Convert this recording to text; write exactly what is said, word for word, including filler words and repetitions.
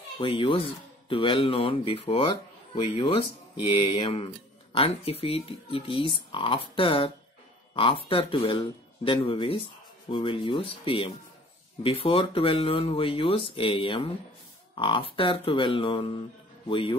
We use twelve noon before we use A M. And if it, it is after, after twelve, then we will, we will use P M. Before twelve noon we use A M. After twelve noon we use